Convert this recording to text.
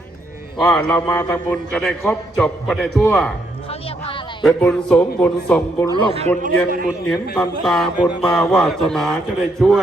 ว่าเรามาทำบุญก็ได้ครบจบก็ได้ทั่ว เขาเรียกว่าอะไร เป็นบุญสูงบุญส่งบุญล่มบุญเย็นบุญเห็นตันตาบุญมาวาสนาจะได้ช่วย